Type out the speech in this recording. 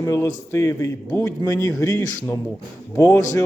Милостивий, будь мені грішному, Боже.